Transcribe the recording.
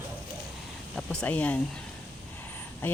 Tapos ayan.